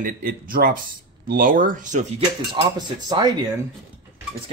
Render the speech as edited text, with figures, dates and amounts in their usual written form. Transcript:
It drops lower, so if you get this opposite side in, it's